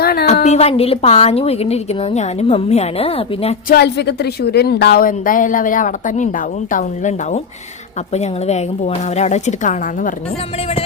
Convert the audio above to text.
അപ്പൊ ഈ വണ്ടിയിൽ പാഞ്ഞു പോയിക്കൊണ്ടിരിക്കുന്നത് ഞാനും അമ്മയാണ്. പിന്നെ അച്ചു ആൽഫിയൊക്കെ തൃശ്ശൂരിൽ ഉണ്ടാവും, എന്തായാലും അവർ അവിടെ തന്നെ ഉണ്ടാവും, ടൗണിലുണ്ടാവും. അപ്പൊ ഞങ്ങൾ വേഗം പോവാണ്, അവരവിടെ വെച്ചിട്ട് കാണാന്ന് പറഞ്ഞു.